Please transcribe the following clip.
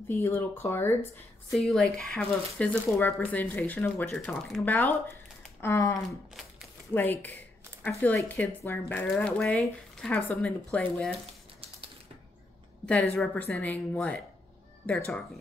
The little cards, so you like have a physical representation of what you're talking about. Like, I feel like kids learn better that way, to have something to play with that is representing what they're talking.